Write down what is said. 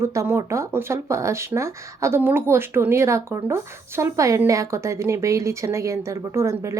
Tomato, ಒಂದು ಸ್ವಲ್ಪ ಅರಿಶಿನ, ಅದು ಮುಳುಗುವಷ್ಟು ನೀರು ಹಾಕ್ಕೊಂಡು ಸ್ವಲ್ಪ ಎಣ್ಣೆ ಹಾಕೋತಾ ಇದ್ದೀನಿ, ಬೇಯಲಿ ಚೆನ್ನಾಗಿ ಅಂತ ಹೇಳ್ಬಿಟ್ಟು. ಒಂದು ಬೆಳ್ಳೆ.